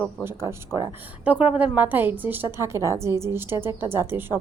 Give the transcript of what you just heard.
প্রকাশ করা। তখন আমাদের মাথায় এই জিনিসটা থাকে না যে এই জিনিসটা যে একটা জাতীয়।